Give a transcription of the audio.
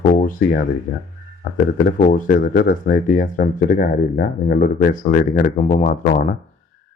Force ചെയ്യാതിരിക്കുക. അത്തരത്തിൽ force ചെയ്തിട്ട് റെസനേറ്റ് ചെയ്യാൻ ശ്രമിച്ചിട്ട് കാര്യമില്ല. നിങ്ങളുടെ ഒരു പേഴ്സണൽ റീഡിങ് എടുക്കുമ്പോൾ മാത്രമാണ്.